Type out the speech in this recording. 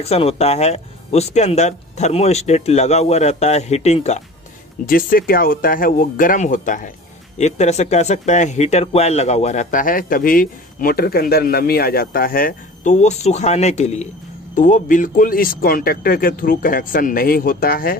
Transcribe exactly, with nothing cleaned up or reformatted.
Connection होता है उसके अंदर थर्मोस्टेट लगा हुआ रहता है हीटिंग का, जिससे क्या होता है वो गर्म होता है। एक तरह से कह सकते हैं हीटर कॉइल लगा हुआ रहता है। कभी मोटर के अंदर नमी आ जाता है तो वो सुखाने के लिए, तो वो बिल्कुल इस कॉन्टेक्टर के थ्रू कनेक्शन नहीं होता है।